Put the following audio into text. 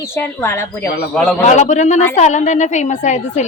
വളപുരം. വളപുരം എന്ന് പറഞ്ഞ സ്ഥലം തന്നെ ഫേമസ് ആയത്.